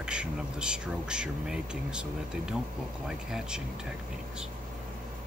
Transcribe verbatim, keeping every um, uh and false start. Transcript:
Of the strokes you're making so that they don't look like hatching techniques.